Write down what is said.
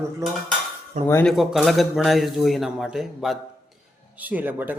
રોટલો પણ હું એને કોઈક અલગ જ બનાવી છે, જોઈએ એના માટે બાદ શું એટલે બટાકા.